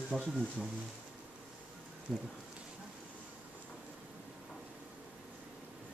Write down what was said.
Was het niet zo? Lekker.